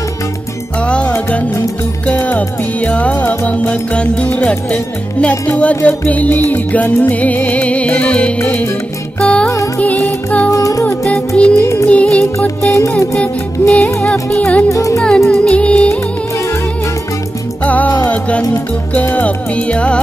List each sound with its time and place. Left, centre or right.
0.7 s music: centre
10.5 s music: left
11.1 s music: centre
14.7 s music: left
15.0 s music: centre
17.6 s music: centre